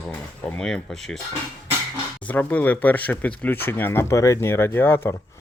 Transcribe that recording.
Помиємо, почистимо. Зробили перше підключення на передній радіатор.